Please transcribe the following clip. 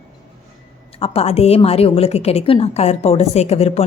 அப்போ அதே மாதிரி உங்களுக்கு கிடைக்கும். நான் கலர் பவுடர் சேர்க்க விருப்பம்.